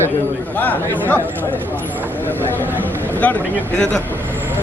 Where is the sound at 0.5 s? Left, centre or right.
Left.